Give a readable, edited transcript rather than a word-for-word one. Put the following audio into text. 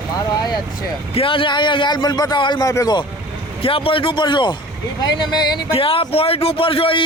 મારો આયા જ છે. ક્યાં છે? અહીંયા છે. હાલ મને બતાવો, હાલ મારે ભેગો. ક્યાં પોઈન્ટ ઉપર છો? એ ભાઈને મેં એની ક્યાં પોઈન્ટ ઉપર છો?